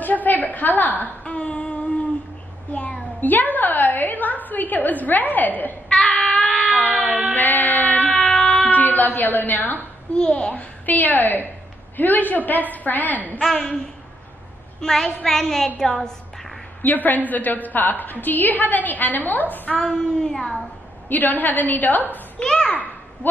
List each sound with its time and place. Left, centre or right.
0.0 s a sound: left
5.9 s child singing: centre
6.3 s cat: centre
7.1 s a sound: right
7.3 s music: left
8.5 s a woman's voice: left
10.1 s a child's voice: centre
10.5 s a woman's voice: left
13.4 s speech: centre
14.8 s a woman's voice: centre
16.8 s a woman's voice: left
19.8 s speech: centre
21.1 s a woman's voice: left
22.4 s speech: centre